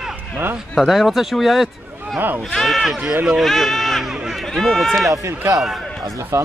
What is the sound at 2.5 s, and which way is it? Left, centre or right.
Speech, centre.